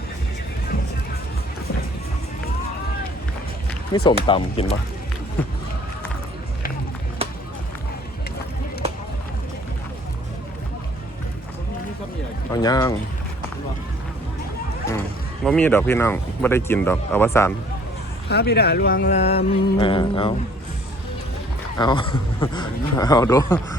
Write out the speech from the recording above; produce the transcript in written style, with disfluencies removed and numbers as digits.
มีส้มตำกินปะ เอาย่าง บ่มีดอกพี่น้องไม่ได้กินดอกอวสาน พระบิดาลวงลำ เอา เอา เอาดู